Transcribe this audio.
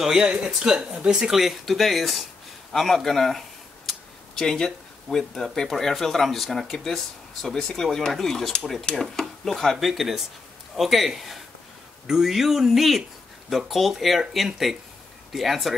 So yeah, it's good. Basically, today is, I'm not gonna change it with the paper air filter. I'm just gonna keep this. So basically what you wanna do, you just put it here. Look how big it is. Okay, do you need the cold air intake? The answer